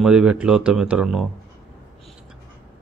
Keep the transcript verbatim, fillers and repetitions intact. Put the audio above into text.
मध्ये भेटलं होतं मित्रांनो.